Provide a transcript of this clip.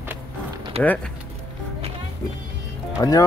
예? 안녕.